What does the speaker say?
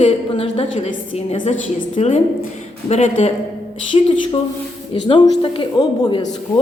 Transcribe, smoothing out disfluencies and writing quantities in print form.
Понаждачили стіни, зачистили, берете щіточку і знову ж таки обов'язково.